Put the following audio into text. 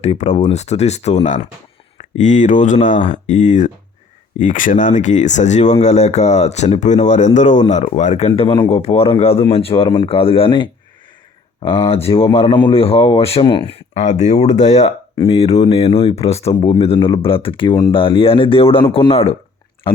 ప్రభువుని స్తుతిస్తూ ఉన్నాను. ఈ రోజున ఈ క్షణానికి సజీవంగా లేక చనిపోయిన వారు ఎందరో ఉన్నారు. వారికంటే మనం గొప్పవారం కాదు, మంచివారం అని కాదు, కానీ ఆ జీవమరణములు యెహోవా వశము. ఆ దేవుడు దయ, మీరు నేను ఈ ప్రస్తుతం భూమి మీద ఉన్న బ్రతికి ఉండాలి అని దేవుడు అనుకున్నాడు.